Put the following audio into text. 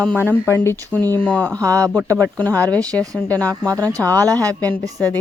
మనం పండించుకుని బుట్ట పట్టుకుని హార్వెస్ట్ చేస్తుంటే నాకు మాత్రం చాలా హ్యాపీ అనిపిస్తుంది.